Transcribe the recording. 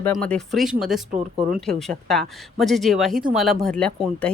डब्यामध्ये फ्रीजमध्ये स्टोअर करून ठेवू शकता. म्हणजे जेव्हाही तुम्हाला भरल्या कोणत्याही.